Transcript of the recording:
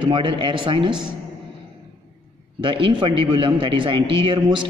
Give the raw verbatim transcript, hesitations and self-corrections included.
Ethmoidal air sinus. The infundibulum, that is the anterior most.